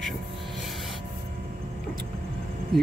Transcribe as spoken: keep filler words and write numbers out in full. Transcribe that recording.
You